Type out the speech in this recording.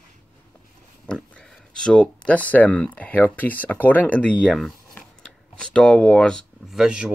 So this hairpiece, according to the Star Wars visual.